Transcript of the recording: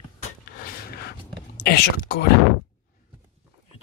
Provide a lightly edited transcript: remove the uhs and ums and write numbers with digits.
És akkor.